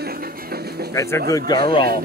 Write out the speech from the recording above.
That's a good girl.